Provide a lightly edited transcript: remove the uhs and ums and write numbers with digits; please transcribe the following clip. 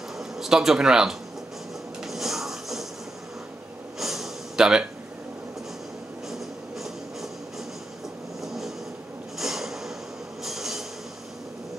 Stop jumping around. Damn it.